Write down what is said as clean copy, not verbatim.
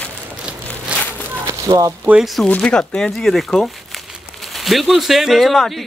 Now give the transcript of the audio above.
तो आपको एक सूट दिखाते हैं जी, ये देखो। बिल्कुल सेम है।